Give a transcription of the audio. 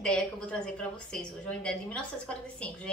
Ideia que eu vou trazer pra vocês hoje é uma ideia de 1945, gente.